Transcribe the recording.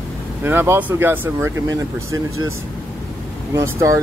And I've also got some recommended percentages. We're going to start